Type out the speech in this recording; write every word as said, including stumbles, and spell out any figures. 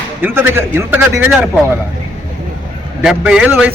ఇంత దిగ ఇంతగా దిగజారిపోవాలా? డెబ్బై ఏళ్ళు వయసు.